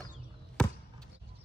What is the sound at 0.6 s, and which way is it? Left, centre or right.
Basketball bounce, centre.